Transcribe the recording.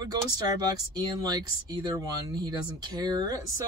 Would go Starbucks. Ian likes either one. He doesn't care. So.